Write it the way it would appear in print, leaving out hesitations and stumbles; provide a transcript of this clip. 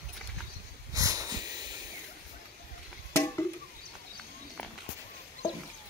(no speech)